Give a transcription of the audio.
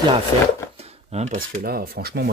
Il y a à faire, hein, parce que là, franchement, moi,